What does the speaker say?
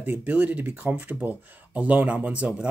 The ability to be comfortable alone on one's own without